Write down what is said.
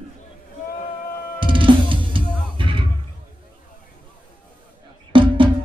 (no speech)